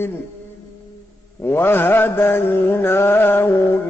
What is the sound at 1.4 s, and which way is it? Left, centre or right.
Mantra, left.